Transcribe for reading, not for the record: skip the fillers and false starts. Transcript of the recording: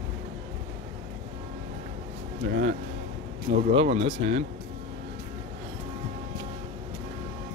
Look at that. No glove on this hand.